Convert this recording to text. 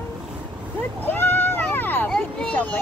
Good job. Give yourself a